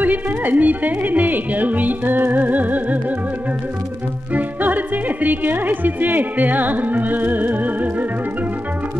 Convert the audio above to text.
Uită, mite necă, uită, ori ți-e frică și ți-e teamă.